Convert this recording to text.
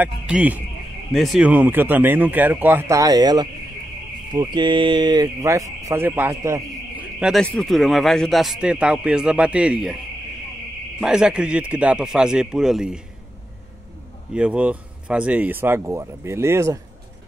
Aqui, nesse rumo, que eu também não quero cortar ela, porque vai fazer parte da, não é da estrutura, mas vai ajudar a sustentar o peso da bateria. Mas acredito que dá para fazer por ali. E eu vou fazer isso agora, beleza?